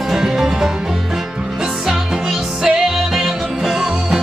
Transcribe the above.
The sun will set and the moon.